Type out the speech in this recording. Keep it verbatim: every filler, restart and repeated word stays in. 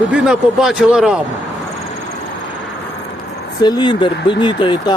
Людина побачила раму. Циліндр Беніто.